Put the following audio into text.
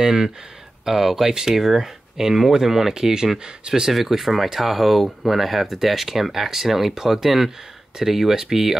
Been a lifesaver in more than one occasion, specifically for my Tahoe when I have the dash cam accidentally plugged in to the USB.